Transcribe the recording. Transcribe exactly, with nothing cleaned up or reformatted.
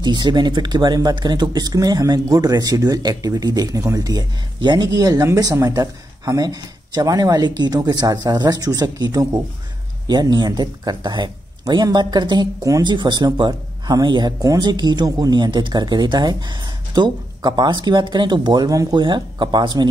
तीसरे बेनिफिट के बारे में बात करें तो इसमें हमें good residual activity देखने को मिलती है, यानी कि यह लंबे समय तक हमें चबाने वाले कीटों के साथ साथ रस चूसक कीटों को यह नियंत्रित करता है। वही हम बात करते हैं कौन सी फसलों पर हमें यह कौन से कीटों को नियंत्रित करके देता है। तो कपास की बात करें तो बॉलवर्म को यह कपास में।